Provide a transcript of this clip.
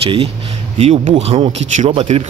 Aí. E o burrão aqui tirou a bateria porque